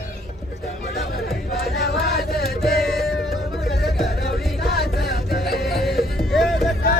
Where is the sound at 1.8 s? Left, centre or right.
Left.